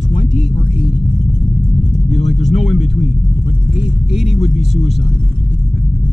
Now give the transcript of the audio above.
20 or 80. You know, like there's no in between. But 80 would be suicide.